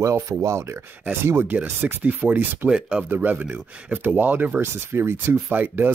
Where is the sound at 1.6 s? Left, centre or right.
Right.